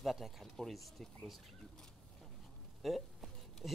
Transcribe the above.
That I can always stay close to you. Eh?